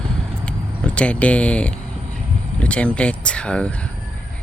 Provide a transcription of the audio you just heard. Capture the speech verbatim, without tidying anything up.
Lúc chạy đê lúc chạy đê thở.